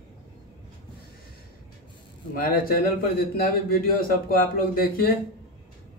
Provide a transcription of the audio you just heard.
हमारे चैनल पर जितना भी वीडियो सबको आप लोग देखिए।